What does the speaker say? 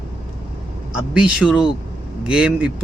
అబ్బి షురు గేమ్.